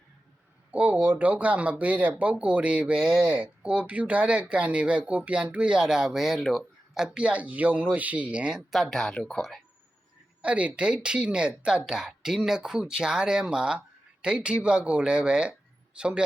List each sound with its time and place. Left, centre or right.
0.7 s speech: right
8.8 s speech: centre
10.4 s speech: centre